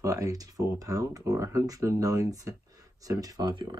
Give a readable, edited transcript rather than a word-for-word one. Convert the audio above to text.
for £84 or €109.75.